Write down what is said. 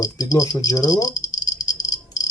От, підношу джерело.